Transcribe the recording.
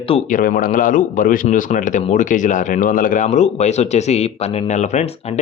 ఎత్తు 23 అంగుళాలు, బరువు విషయం చూసుకున్నట్లయితే 3 కేజీల 200 గ్రాములు, వయసు వచ్చేసి 12 నెలల ఫ్రెండ్స్. అంటే.